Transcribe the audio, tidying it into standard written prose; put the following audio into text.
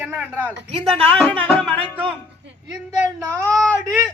என்னவென்றால் இந்த நாடு நகரம் அனைத்தும் இந்த நாடு.